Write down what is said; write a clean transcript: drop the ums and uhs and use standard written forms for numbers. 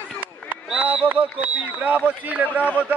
Bravo, bă, copii, bravo, Sile, bravo, da.